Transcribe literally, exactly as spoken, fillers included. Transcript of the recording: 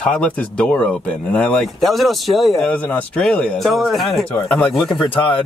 Todd left his door open, and I like... That was in Australia. That was in Australia. So it was kind of torque. I'm like looking for Todd.